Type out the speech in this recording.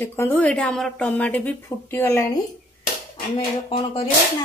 ଦେଖନ୍ତୁ, ଏଇଟା ଆମର ଟମାଟୋ ବି ଫୁଟିଗଲାଣି। ଆମେ ଏବେ କ'ଣ କରିବା ନା